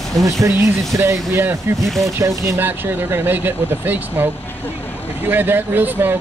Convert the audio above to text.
It was pretty easy today. We had a few people choking, not sure they're going to make it with the fake smoke. If you had that real smoke,